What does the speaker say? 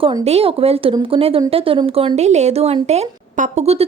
ఒకవేళ తురుముకునేది ఉంటే తురుముకోండి, లేదు అంటే పప్పు గుత్తి.